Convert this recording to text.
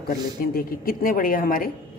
कर लेते हैं। देखिए कितने बढ़िया हमारे।